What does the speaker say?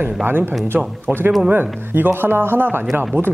많은 편이죠. 어떻게 보면 이거 하나하나가 아니라 모든